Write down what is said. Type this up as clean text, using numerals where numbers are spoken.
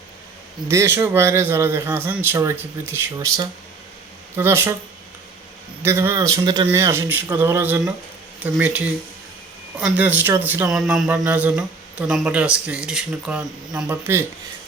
দেশ ও বাইরে যারা যেখানে আছেন সবাইকে প্রীতি শুভেচ্ছা। তো দর্শক, দেখতে পাচ্ছেন সুন্দর একটা মেয়ে আসেন কথা বলার জন্য। তো মেয়েটি অনেক চেষ্টা করতেছিল আমার নাম্বার নেওয়ার জন্য। তো নাম্বারটা আজকে এডিশন করা নাম্বার পেয়ে।